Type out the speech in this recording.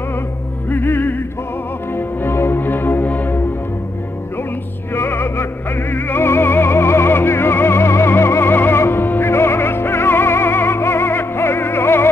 Finita. Non siede che l'odio, non siede che.